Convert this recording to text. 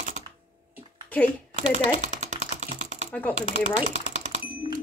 Okay, they're dead. I got them here, right?